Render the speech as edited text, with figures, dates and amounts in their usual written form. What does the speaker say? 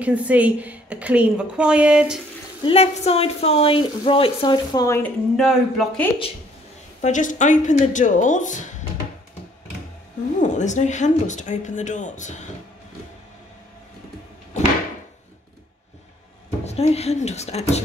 You can see a clean required. Left side fine, right side fine, no blockage. If I just open the doors, oh, there's no handles to open the doors. There's no handles to actually.